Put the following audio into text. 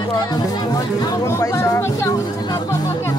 Paisa.